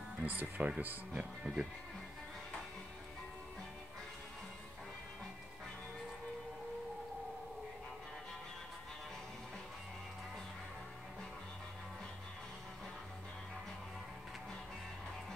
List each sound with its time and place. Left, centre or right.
0.2 s speech: right
1.4 s speech: centre